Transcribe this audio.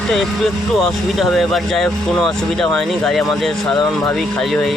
তো একটু একটু অসুবিধা হবে, এবার যাই হোক কোনো অসুবিধা হয়নি, গাড়ি আমাদের সাধারণভাবেই খালি হয়ে।